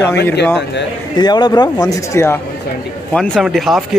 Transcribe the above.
வாங்கியிருக்கோம். இது எவ்வளோ ப்ரோ? 160யா? 170 ஹாஃப்.